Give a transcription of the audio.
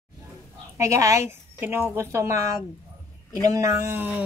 Hi guys, sino gusto mag inom ng